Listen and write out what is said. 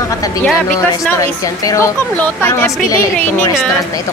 Katabing Yeah, because now is restaurant yan. Pero how come low tide parang mas kilala itong raining, restaurant na ito.